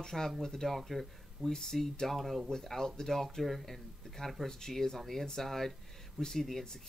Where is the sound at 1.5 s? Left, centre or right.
Centre.